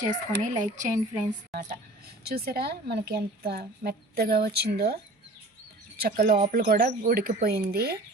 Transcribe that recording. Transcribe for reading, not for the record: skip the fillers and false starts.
చేసుకొని లైక్ చేయండి ఫ్రెండ్స్. అన్నమాట. చూసారా మనకి ఎంత మెత్తగా వచ్చిందో, చక్క లోపల కూడా ఉడికిపోయింది.